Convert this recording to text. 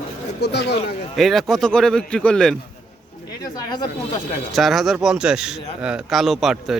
এটা কত করে বিক্রি করলেন? 4050 টাকা। 4050। কালো পাট তো।